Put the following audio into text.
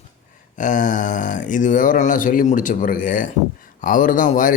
இது விவரம்லாம் சொல்லி முடித்த பிறகு அவர் தான் வாரிசு.